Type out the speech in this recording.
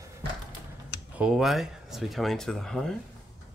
Hallway as we come into the home.